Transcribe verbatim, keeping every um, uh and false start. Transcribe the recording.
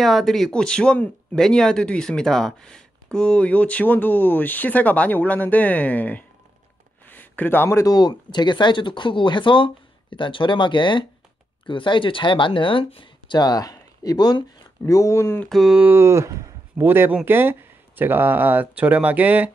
매니아들이 있고 지원 매니아들도 있습니다. 그 요 지원도 시세가 많이 올랐는데 그래도 아무래도 제게 사이즈도 크고 해서 일단 저렴하게 그 사이즈 잘 맞는, 자, 이분 료운 그 모델분께 제가 저렴하게.